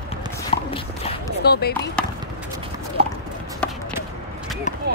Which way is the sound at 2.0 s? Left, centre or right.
Centre.